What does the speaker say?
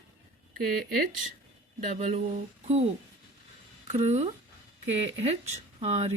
KHOO ಕು, ಕೃ KHRU.